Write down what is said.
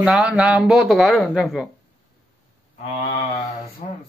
なんぼとかあるんですか？ああ、